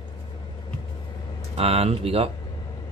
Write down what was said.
And we got.